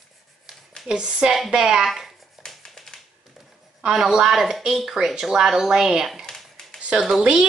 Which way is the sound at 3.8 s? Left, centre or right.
Centre.